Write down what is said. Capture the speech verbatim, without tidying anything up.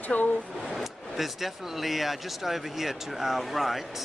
At all? There's definitely, uh, just over here to our right,